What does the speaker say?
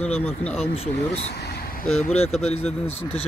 Römorkunu almış oluyoruz. Buraya kadar izlediğiniz için teşekkür.